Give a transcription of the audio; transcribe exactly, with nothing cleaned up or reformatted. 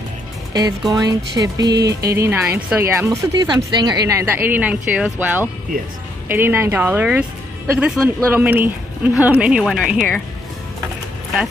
Is going to be eighty-nine. So yeah, most of these I'm saying are eighty-nine. That eighty-nine too as well. Yes. eighty-nine dollars. Look at this little mini, little mini one right here. That's